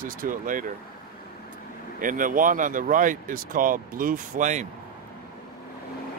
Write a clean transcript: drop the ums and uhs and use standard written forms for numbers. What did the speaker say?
To it later. And the one on the right is called Blue Flame.